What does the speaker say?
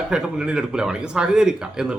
മുന്നണിയിൽ എടുക്കില്ല, വേണമെങ്കിൽ സഹകരിക്കാം.